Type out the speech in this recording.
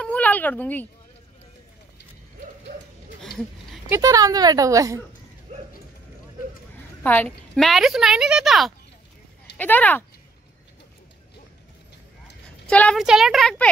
मुंह लाल कर दूंगी। कितना आराम से बैठा हुआ है। पहाड़ी मैरी सुनाई नहीं देता, इधर आ। चला फिर चले ट्रैक पे।